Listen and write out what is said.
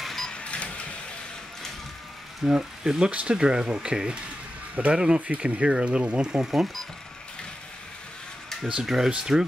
Now, it looks to drive okay, but I don't know if you can hear a little wump wump wump as it drives through.